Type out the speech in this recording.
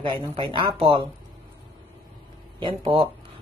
Gaya ng pineapple. Yan po.